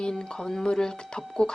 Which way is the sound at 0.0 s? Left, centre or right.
Centre.